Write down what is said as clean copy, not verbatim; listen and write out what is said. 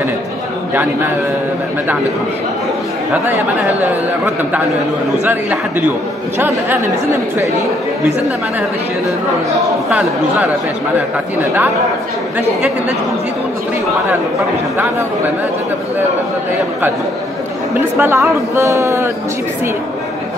يعني ما دعمتهمش. هذا معناها الرد نتاع الوزارة إلى حد اليوم. ان شاء الله أنا مازلنا متفائلين، مازلنا معناها باش نطالب الوزارة باش معناها تعطينا دعم باش هيك نجموا نزيدوا نثريوا معناها البرمجة نتاعنا ربما زاد في الأيام القادمة. بالنسبة لعرض جيبسي.